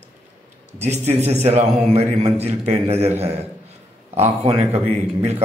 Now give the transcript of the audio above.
जिस दिन से चला हूँ मेरी मंजिल पे नज़र है, आंखों ने कभी मिलकर।